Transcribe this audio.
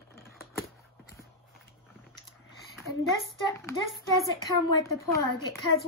And this doesn't come with the plug. It comes